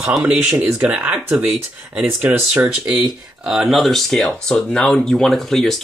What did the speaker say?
Combination is going to activate and it's going to search another scale. So now you want to complete your